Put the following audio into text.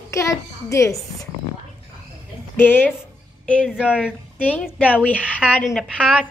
Look at this. This is our things that we had in the past.